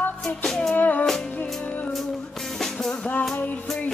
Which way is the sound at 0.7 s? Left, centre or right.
Left.